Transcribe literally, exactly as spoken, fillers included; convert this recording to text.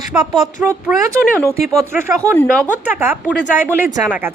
আসবাবপত্র, প্রয়োজনীয় নথিপত্র সহ নগদ টাকা পুড়ে যায় বলে জানা গেছে।